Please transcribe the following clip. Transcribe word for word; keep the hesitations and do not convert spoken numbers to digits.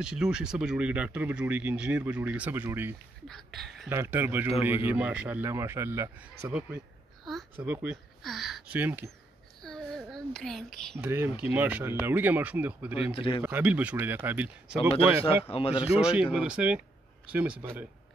چې لوی شي څه به جوړېږي؟ ډاکټر به جوړېږي، انجنیر به جوړېږي، څه به جوړېږي؟ ډاکټر به جوړېږي. ماشاءالله ماشاءالله. سبق وي؟ سبق وي؟ سویم کې؟ دریم کې. دریم کې، ماشاءالله. وړوکی ماشوم دی خو په دریم کې قابل به جوړېږي، قابل. سبق وایه. ښه، چې لوی شي مدرسه وي، څویمه سپاره وي؟